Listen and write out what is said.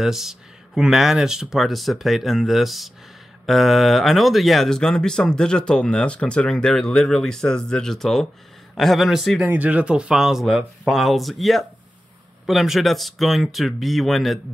This, who managed to participate in this. I know that, yeah, there's going to be some digitalness, considering there it literally says digital. I haven't received any digital files yet, but I'm sure that's going to be when it